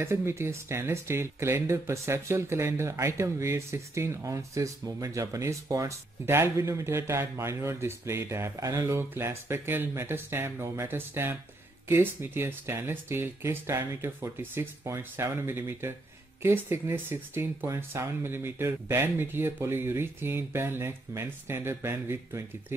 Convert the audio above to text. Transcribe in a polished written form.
Leather material stainless steel, calendar perceptual calendar, item weight 16 ounces, movement Japanese quartz, dial window meter type manual, display type analog, glass buckle, metal stamp, no metal stamp, case material stainless steel, case diameter 46.7 mm, case thickness 16.7 mm, band material polyurethane, band length men standard, band width 23.